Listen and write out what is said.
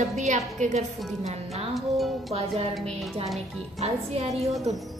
जब भी आपके घर पुदीना ना हो, बाजार में जाने की आलसी आ रही हो, तो।